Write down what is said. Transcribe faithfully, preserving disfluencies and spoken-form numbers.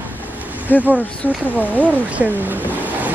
Би бүр сүүл рүүгээ уур хүрлээ юм.